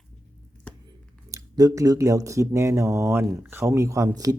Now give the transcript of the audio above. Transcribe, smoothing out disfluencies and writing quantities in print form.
ลึกๆแล้วคิดแน่นอน เขามีความคิด